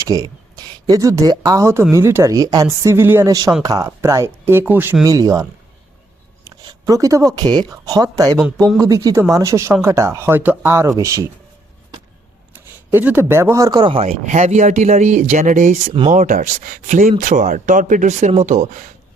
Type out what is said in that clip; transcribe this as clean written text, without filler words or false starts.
এ যুদ্ধে আহত military and সিভিলিয়ানের সংখ্যা প্রায় 21 মিলিয়ন। প্রকৃতপক্ষে হত্যা এবং পঙ্গু বিকৃত মানুষের সংখ্যাটা হয়তো আরও বেশি। এ যুদ্ধে ব্যবহার করা হয় heavy artillery, grenades, mortars, flame thrower, টর্পেডোসের মতো।